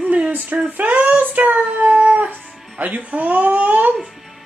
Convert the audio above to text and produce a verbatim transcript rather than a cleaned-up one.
Mister Fester! Are you home?